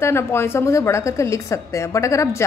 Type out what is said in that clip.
है ना पॉइंट्स, हम उसे बड़ा करके लिख सकते हैं। बट अगर आप